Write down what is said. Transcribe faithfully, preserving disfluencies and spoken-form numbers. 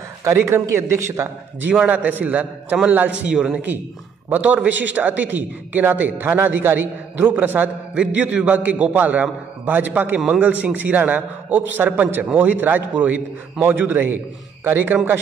कार्यक्रम की अध्यक्षता जीवाणा तहसीलदार चमनलाल सियोर ने की। बतौर विशिष्ट अतिथि के नाते थाना अधिकारी ध्रुव प्रसाद, विद्युत विभाग के गोपाल राम, भाजपा के मंगल सिंह सिराना, उप सरपंच मोहित राजपुरोहित मौजूद रहे। कार्यक्रम का।